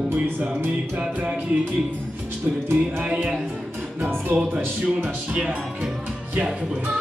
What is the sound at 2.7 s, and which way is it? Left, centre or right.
Music, right.